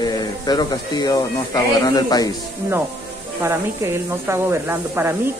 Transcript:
Pedro Castillo no está gobernando el país. No, para mí que él no está gobernando. Para mí.